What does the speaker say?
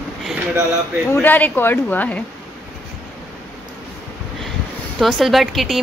उसमें डाला पूरा रिकॉर्ड हुआ है। तो असल भट्ट की टीम।